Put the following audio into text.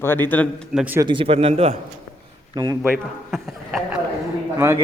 Baka dito nag-shooting si Fernando ah. Nung buhay pa. Mga.